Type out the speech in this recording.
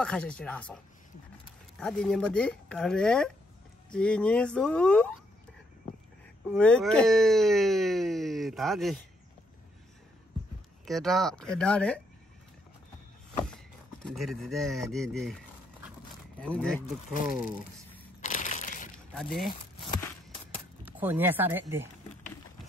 ཁ་ཤས་ཤིག་རག་སོང་། ད་འདི་རྔན་པ་འདི་ག་རེ་རེད། གཅིག་གཉིས་གསུམ། ཝེ་ཀེ། ད་འདི། སྐད་གྲགས། སྐད་གྲགས་རེད། འདི་རེད་འདི། MacBook Pro། ད་འདི་ཁོ་ཉལ་ས་རེད་འདི།